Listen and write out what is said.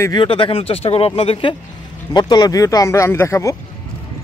এই ভিউটা দেখানোর চেষ্টা করবো আপনাদেরকে, বটতলার ভিউটা আমি দেখাবো।